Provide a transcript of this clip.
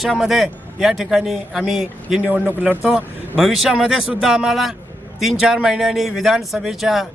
भविष्यामध्ये या ठिकाणी आम्ही ही निवडणूक लढतो. भविष्यामध्ये सुद्धा आम्हाला 3-4 महिन्यांनी विधानसभेच्या.